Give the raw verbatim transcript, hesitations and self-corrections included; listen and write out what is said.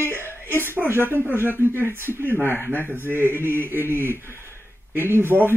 Esse projeto é um projeto interdisciplinar, né? Quer dizer, ele, ele, ele envolve